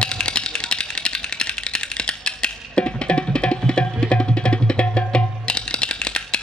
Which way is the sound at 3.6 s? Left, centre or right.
Left.